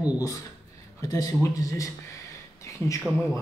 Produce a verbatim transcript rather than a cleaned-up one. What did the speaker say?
Волосы. Хотя сегодня здесь техничка мыла.